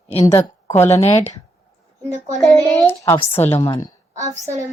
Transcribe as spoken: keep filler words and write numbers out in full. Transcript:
In the colonnade In the colonnade of Solomon. Of Solomon.